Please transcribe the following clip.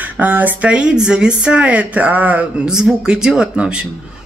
Стоит, зависает, а звук идет, ну, в общем.